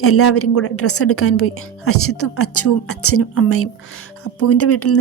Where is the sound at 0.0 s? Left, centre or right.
Left.